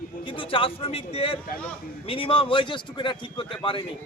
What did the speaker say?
কিন্তু চা শ্রমিকদের মিনিমাম ওয়েজেসটুকু এটা ঠিক করতে পারেনি।